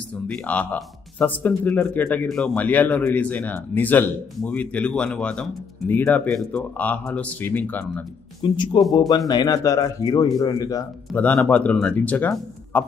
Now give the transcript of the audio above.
అందిస్తుంది ఆహా. Suspense thriller కేటగిరీలో మలయాళంలో రిలీజ్ అయిన నిజల్ మూవీ తెలుగు అనువాదం నీడా పేరుతో ఆహాలో స్ట్రీమింగ్ కానున్నది. కుంచుకో బోబన్, నయనతార హీరో హీరోయిన్లుగా ప్రధాన పాత్రలు నటించగా.